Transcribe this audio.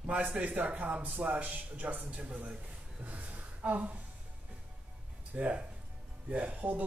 myspace.com/JustinTimberlake. Oh. Yeah. Yeah. Hold the